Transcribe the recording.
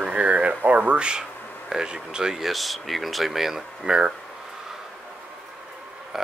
Here at Arbors, as you can see, yes, you can see me in the mirror.